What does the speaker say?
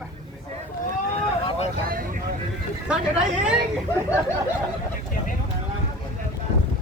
จะได้อีก